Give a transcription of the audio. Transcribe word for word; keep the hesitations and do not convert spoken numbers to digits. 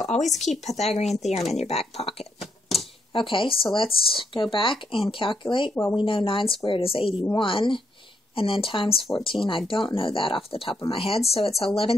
Always keep Pythagorean theorem in your back pocket. Okay, so let's go back and calculate. Well, we know nine squared is eighty-one, and then times fourteen, I don't know that off the top of my head, so it's eleven.